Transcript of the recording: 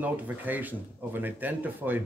Notification of an identified